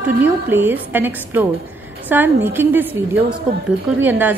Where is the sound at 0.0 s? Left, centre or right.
Centre.